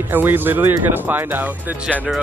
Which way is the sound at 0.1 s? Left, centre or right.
Right.